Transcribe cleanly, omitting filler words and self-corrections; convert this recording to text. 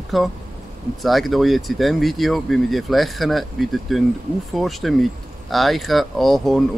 Und zeigen euch jetzt in diesem Video, wie wir die Flächen wieder aufforsten mit Eichen, Ahorn.